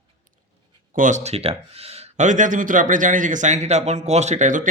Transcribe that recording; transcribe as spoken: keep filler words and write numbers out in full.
Cos theta. હવે વિદ્યાર્થી મિત્રો, આપણે જાણીએ છીએ કે sine theta upon cos theta એ તો.